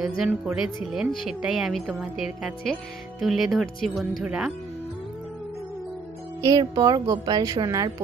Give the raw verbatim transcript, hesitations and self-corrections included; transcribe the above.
আয়োজন করেছিলেন, সেটাই আমি তোমাদের কাছে তুলে ধরছি বন্ধুরা। এরপর গোপাল সোনার।